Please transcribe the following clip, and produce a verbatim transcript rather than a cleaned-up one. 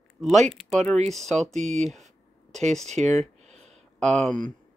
Light, buttery, salty taste here. Um,